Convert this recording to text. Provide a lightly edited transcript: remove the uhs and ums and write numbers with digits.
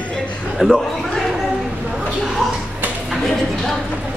לא.